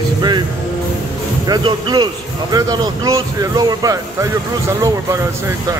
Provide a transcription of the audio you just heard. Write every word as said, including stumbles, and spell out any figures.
Baby. Get those glutes. Aprieta los glutes y el lower back. Tie your glutes and lower back at the same time.